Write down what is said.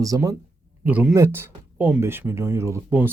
Zaman durum net. 15 milyon euroluk bonservis.